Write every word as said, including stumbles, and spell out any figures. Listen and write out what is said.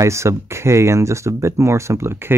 I sub k, and just a bit more simplification.